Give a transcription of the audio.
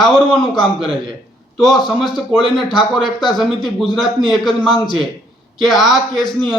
આવરવાનું કામ કરે છે. તો સમસ્ત કોળીને ઠાકોર એકતા સમિતિ ગુજરાતની એક જ માંગ છે કે આ કેસની